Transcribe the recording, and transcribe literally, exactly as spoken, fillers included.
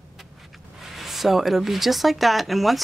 So it'll be just like that. And once